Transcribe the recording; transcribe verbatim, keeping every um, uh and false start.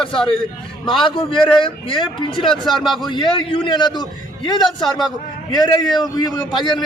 Sir ఇది మాకు వేరే ఏ పింఛన్ వద్దు సార్, మాకు ఏ యూనియన్ వద్దు, ఏది వద్దు సార్. మాకు వేరే ఏ పదిహేను.